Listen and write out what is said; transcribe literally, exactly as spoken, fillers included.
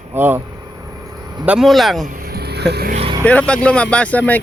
Oh. Damo lang. Pero pag lumabas sa may